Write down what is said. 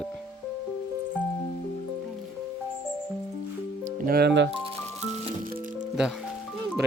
പിന്നെ വേറെന്താ? ഇതാ.